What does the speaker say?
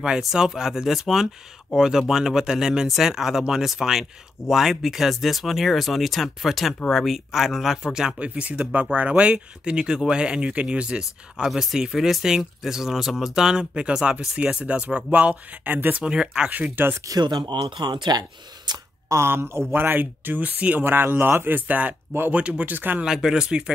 By itself, either this one or the one with the lemon scent, either one is fine. Why? Because this one here is only for temporary items. Like, for example, if you see the bug right away, then you could go ahead and you can use this. Obviously, if you're listening, this one is almost done because obviously, yes, it does work well. And this one here actually does kill them on contact. What I do see and what I love is that, which is kind of like bittersweet.